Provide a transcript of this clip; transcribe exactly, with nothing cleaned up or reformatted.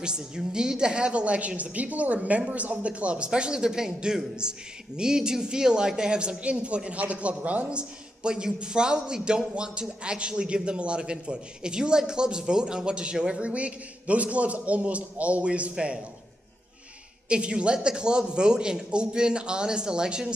You need to have elections. The people who are members of the club, especially if they're paying dues, need to feel like they have some input in how the club runs, but you probably don't want to actually give them a lot of input. If you let clubs vote on what to show every week, those clubs almost always fail. If you let the club vote in open, honest elections,